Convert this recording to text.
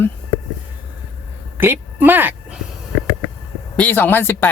กริบมาก ปี